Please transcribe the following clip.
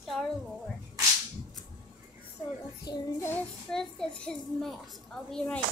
Star-Lord. So let's get into this. First is his mask. I'll be right